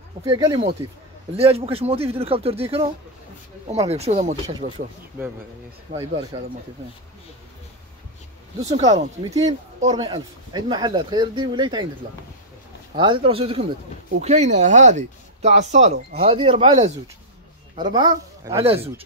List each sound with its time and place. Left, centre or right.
0.2 s speech: centre
5.9 s speech: right
8.5 s speech: right
12.9 s speech: centre